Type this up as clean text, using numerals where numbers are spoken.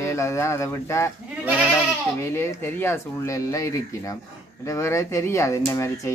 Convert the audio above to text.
அதுதான். அதை விட்டால் வேறு இடம் வேலையே தெரியாத சூழ்நிலையில் இருக்கணும். வேற தெரியாது என்ன மாதிரி.